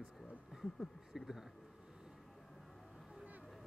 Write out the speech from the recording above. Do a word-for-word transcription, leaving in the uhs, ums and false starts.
Склад. Всегда.